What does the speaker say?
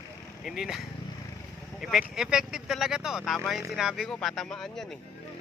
Hindi na. Effective talaga to. Tama yung sinabi ko, patamaan yan eh.